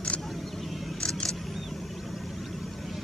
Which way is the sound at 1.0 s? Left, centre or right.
Left.